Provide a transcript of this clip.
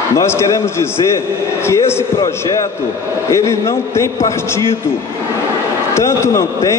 Nós queremos dizer que esse projeto, ele não tem partido, tanto não tem.